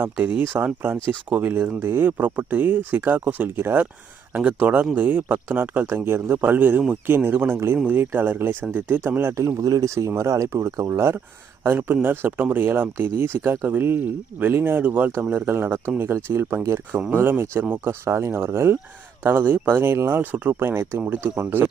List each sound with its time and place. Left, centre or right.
0.0 s speech: right